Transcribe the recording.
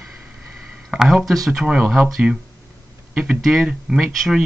I hope this tutorial helped you. If it did, make sure